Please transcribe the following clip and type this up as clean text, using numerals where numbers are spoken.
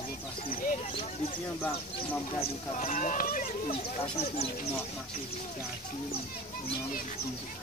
Avè w paske depi anba m ap gade w k ap vini, e fason ke m wè w ap mache jis te atire m, mwen anvi jis pou m te.